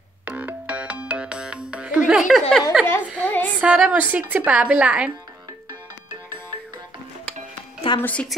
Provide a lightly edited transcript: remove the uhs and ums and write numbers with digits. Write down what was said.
Så er der musik til Barbie-legen. Der er musik til.